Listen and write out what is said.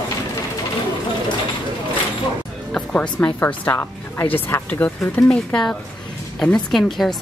Of course, my first stop, I just have to go through the makeup and the skincare.